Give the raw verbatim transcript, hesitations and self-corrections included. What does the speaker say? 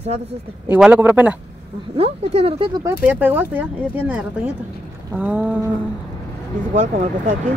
Este. Igual lo compró apenas. No, ya tiene ratito, pues, ya pegó este ya, ya tiene retoñito. Ah. Es igual como el que está aquí.